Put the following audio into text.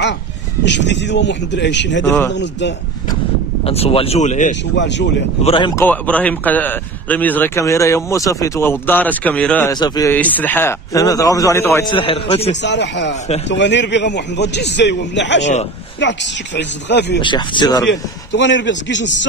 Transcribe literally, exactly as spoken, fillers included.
مش بديتي دوا محمد العيشين هذا نصور الجولة إيش نصور الجولة. إبراهيم قو... إبراهيم قا... رميز غير كاميرا يمو صافي تو دارت كاميرا صافي يستدحى فهمت غامزواني تو يتسدحي. صراحة تو غنير بيغا محمد تجي الزايوم لا حاشا بالعكس شك تعز خافي ماشي حفظت سيغار تو غنير بيغ كيش.